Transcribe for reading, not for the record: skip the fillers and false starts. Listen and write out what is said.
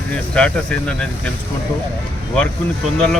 Status ఏందనేది తెలుసుకుంటూ వర్క్ని తొందరలో.